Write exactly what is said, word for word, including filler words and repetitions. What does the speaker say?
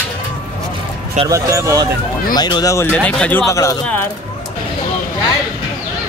शरबत तो है बहुत है भाई, रोज़ा खोल लेना, एक खजूर पकड़ा दो।